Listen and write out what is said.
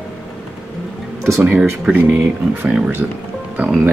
This one here is pretty neat. Let me find it. Where's it? That one